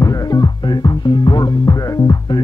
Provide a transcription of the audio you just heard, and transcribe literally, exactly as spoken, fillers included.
That bitch, work that.